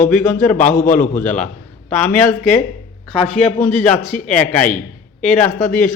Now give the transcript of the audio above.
হবিগঞ্জের বাহুবল উপজেলা। তো আমি আজকে খাসিয়াপুঞ্জি যাচ্ছি একাই। এই রাস্তা দিয়ে।